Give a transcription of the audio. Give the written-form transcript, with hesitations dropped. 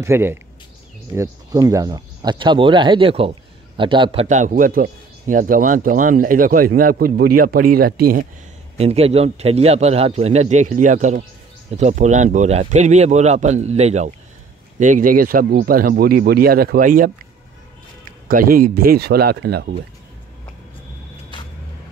फिरे ये तुम जानो। अच्छा बोरा है देखो, हटा फटा हुआ तो या तमाम तमाम देखो इसमें कुछ बुरिया पड़ी रहती हैं, इनके जो ठेलिया पर हाथ इन्हें देख लिया करो। ये तो पुरान बोरा है, फिर भी ये बोरा अपन ले जाओ। एक जगह सब ऊपर हम बोरी बोरिया रखवाई, अब कहीं भी सुलाख न हुए।